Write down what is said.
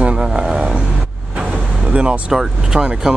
And then I'll start trying to come